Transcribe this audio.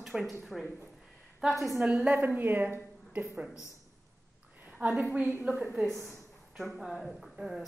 23. That is an 11-year difference. And if we look at this